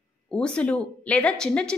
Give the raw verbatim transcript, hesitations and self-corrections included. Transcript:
ఊసులు లేదా చిన్న చిన్న.